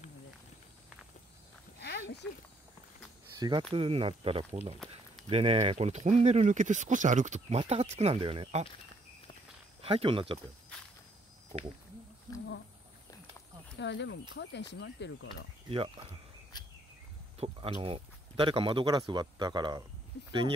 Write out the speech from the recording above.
あ、虫。 4月になったらこうなんだ。でね、このトンネル抜けて少し歩くとまた暑くなんだよね。あ、廃墟になっちゃったよ、ここ。いや、でもカーテン閉まってるから。いや、誰か窓ガラス割ったからベニ